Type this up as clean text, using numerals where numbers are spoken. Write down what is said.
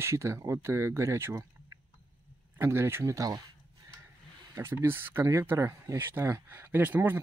Защита от горячего металла. Так что без конвектора, я считаю, конечно, можно.